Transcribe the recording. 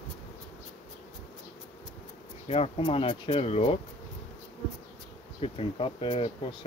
Și acum în acel loc, cât încape, pot să